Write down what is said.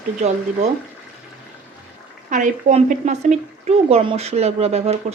একটু জল দিব। আর এই পমফ্রেট মাছ আমি একটু গরম মশলা গুঁড়ো ব্যবহার করছি।